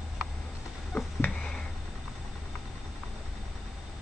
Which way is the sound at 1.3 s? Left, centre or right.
Centre.